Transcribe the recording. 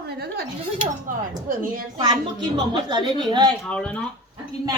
เลยนะสวัสดีท่านผู้ชมก่อนเผื่อมี ขวัญมากินบ่หมดเหรอได้นี่เฮ้ย เอาแล้วเนาะ กินแม่